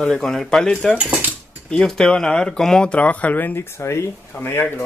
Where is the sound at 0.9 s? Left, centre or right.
Right.